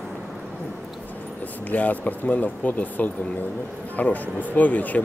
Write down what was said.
Для спортсменов ПОДА созданы хорошие условия, чем